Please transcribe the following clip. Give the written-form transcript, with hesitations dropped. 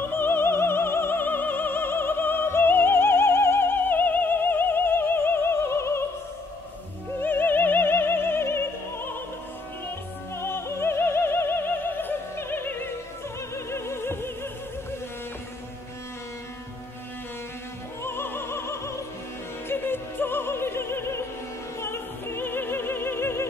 Che mi toglie dal.